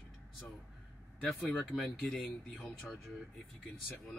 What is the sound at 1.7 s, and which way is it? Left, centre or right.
Speech, centre.